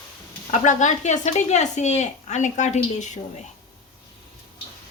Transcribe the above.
આપણા ગાંઠિયા સડી ગયા છે, આને કાઢી લઈશું હવે.